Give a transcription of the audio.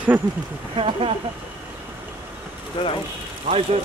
Hi sir.